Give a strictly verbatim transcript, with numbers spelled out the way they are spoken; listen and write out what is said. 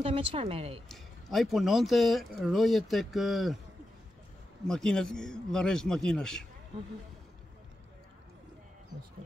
Me çfarë merrej? Ai punonte roje tek makinat, varrezë makinash. Mhm.